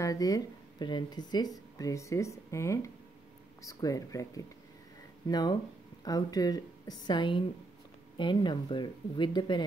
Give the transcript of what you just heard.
Are there parenthesis, braces and square bracket. Now outer sign and number with the parenthesis.